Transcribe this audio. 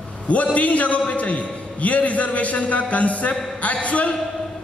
वो तीन जगहों पे चाहिए। ये रिजर्वेशन का कंसेप्ट एक्चुअल।